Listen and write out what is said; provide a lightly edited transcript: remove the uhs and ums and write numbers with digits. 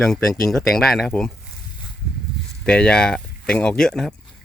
รื่องแต่งกิ่งก็แต่งได้นะครับผม แต่อย่าแต่งออกเยอะนะครับ